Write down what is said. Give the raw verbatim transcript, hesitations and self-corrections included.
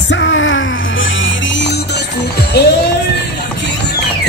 Oi!